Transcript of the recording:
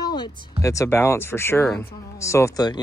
It's a balance for sure. So if the, you